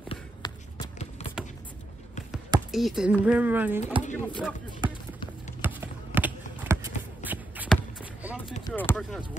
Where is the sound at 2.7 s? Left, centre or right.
Centre.